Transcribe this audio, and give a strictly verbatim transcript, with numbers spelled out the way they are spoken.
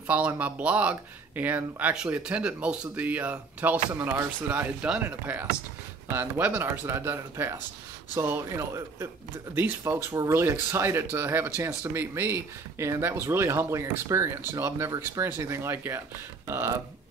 Following my blog and actually attended most of the uh, teleseminars that I had done in the past uh, and the webinars that I'd done in the past. So, you know, it, it, these folks were really excited to have a chance to meet me, and that was really a humbling experience. You know, I've never experienced anything like that. Uh,